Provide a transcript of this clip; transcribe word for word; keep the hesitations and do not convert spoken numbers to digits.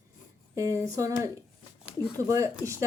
Ee, sonra YouTube'a işler.